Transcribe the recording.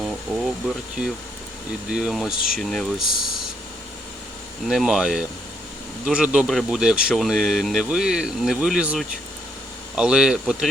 Обертів і дивимось, чи немає. Дуже добре буде, якщо вони не вилізуть, але потрібно.